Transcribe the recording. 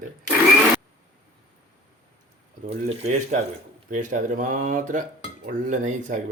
ಅದು ಒಳ್ಳೆ ಪೇಸ್ಟ್ ಆಗಬೇಕು. ಪೇಸ್ಟ್ ಆದರೆ ಮಾತ್ರ ಒಳ್ಳೆ ನೈಸಾಗಿ.